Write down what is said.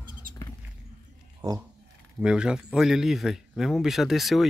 Ó, o meu já... Olha ali, velho. Meu irmão, o bicho já desceu aí.